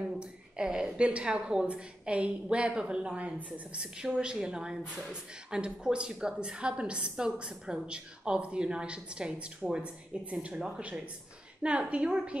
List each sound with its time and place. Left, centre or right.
0.0 s a woman's voice: centre